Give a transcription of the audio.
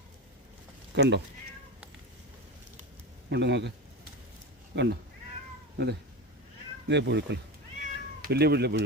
കണ്ടോ? കൊണ്ട് നോക്ക്, കണ്ടോ? അതെ, ഇതേ പുഴുക്കൾ, വലിയ വലിയ പുഴു.